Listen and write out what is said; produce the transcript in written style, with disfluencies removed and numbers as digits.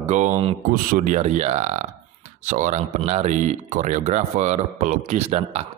Gong Kusudiarya, seorang penari, koreografer, pelukis, dan aktor.